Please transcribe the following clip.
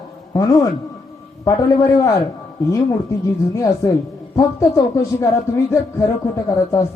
म्हणून पाटोले परिवार, ही मूर्ती जी जुनी असेल फक्त चौकशी करा तुम्ही, जर खरं खोटं करायचं असेल.